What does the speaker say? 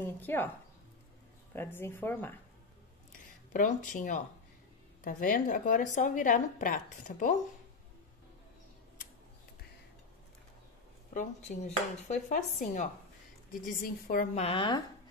Aqui, ó, pra desenformar. Prontinho, ó. Tá vendo? Agora é só virar no prato, tá bom? Prontinho, gente. Foi facinho, ó, de desenformar.